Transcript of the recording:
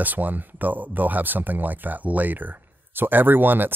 This one, they'll have something like that later. So everyone at